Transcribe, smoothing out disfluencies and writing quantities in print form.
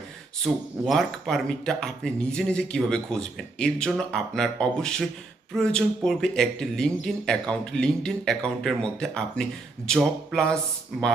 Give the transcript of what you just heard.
So work পারমিটটা আপনি নিজে নিজে কীভাবে খুঁজবেন? এর জন্য আপনার অবশ্যই প্রয়োজন পড়বে একটি লিঙ্কডইন অ্যাকাউন্ট। লিঙ্কডইন অ্যাকাউন্টের মধ্যে আপনি জব প্লাস।